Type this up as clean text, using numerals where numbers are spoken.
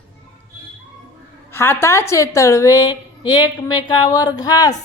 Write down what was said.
हाताचे तळवे एकमेकावर घास.